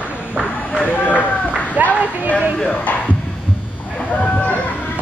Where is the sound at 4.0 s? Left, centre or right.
Left.